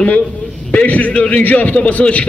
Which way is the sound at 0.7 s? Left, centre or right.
Left.